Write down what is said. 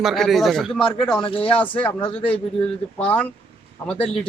মার্কেটে এই জায়গা। গোলাপসবজি মার্কেট অনেক জায়গায় আছে। আপনারা যদি এই ভিডিও যদি পান আমাদের।